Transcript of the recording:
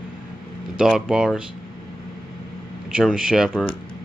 The dog bars, the German Shepherd.